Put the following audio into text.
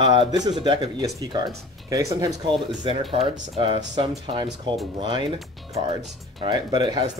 This is a deck of ESP cards, okay, sometimes called Zener cards, sometimes called Rhine cards, all right, but it has